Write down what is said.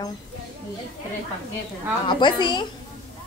Tres paquetes. Ah, pues sí.